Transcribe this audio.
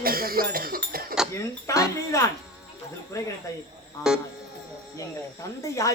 கிடையாது. என் தாய் நீதான், அதில் குறை கிடைத்தாய். ஆனால் எங்கள் தந்தை யார்?